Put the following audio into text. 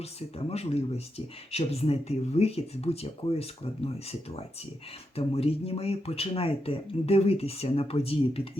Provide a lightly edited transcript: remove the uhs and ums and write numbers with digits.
Та можливості, щоб знайти вихід з будь-якої складної ситуації. Тому, рідні мої, починайте дивитися на події під